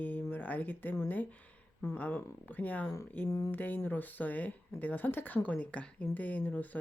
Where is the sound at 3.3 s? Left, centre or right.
Left.